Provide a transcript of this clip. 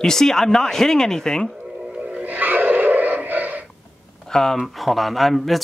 You see, I'm not hitting anything. Hold on. It's